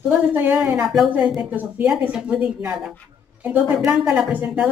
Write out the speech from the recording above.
Todos estallaron en aplausos excepto Sofía, que se fue indignada. Entonces Blanca, la presentadora.